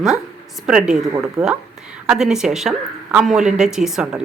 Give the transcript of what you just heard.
ഒന്ന് സ്പ്രെഡ് ചെയ്ത് കൊടുക്കുക. അതിനുശേഷം അമൂലിന്റെ ചീസുണ്ടല്ലോ.